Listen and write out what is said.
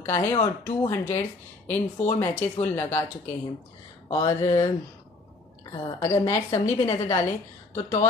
का है और 200 इन 4 मैचेस वो लगा चुके हैं। और अगर मैच समरी पे नज़र डालें तो टॉस।